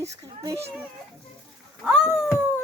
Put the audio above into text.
145 lira. Oo!